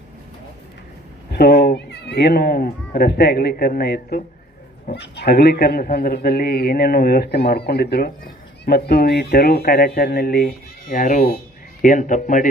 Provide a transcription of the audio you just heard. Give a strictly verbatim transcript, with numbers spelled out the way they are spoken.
So ಏನು ರಸ್ತೆ ಅಗಲೀಕರಣ ಇತ್ತು, ಅಗಲೀಕರಣ ಸಂದರ್ಭದಲ್ಲಿ ಏನೇನು ವ್ಯವಸ್ಥೆ ಮಾಡಿಕೊಂಡಿದ್ರು ಮತ್ತು ಈ ತೆರವು ಕಾರ್ಯಾಚರಣೆಯಲ್ಲಿ ಯಾರು ಏನು ತಪ್ಪು ಮಾಡಿ.